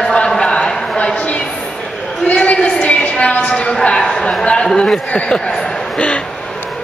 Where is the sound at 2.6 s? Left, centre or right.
Left.